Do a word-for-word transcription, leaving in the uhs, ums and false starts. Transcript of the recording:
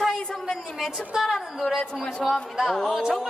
카이 선배님의 춥다라는 노래 정말 좋아합니다. 어, 정말.